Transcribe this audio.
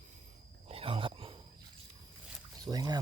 พี่น้องครับ สวยงาม